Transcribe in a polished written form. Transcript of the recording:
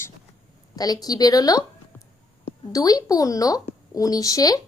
তাহলে কি বেরোলো? 2 পূর্ণ 19-এর।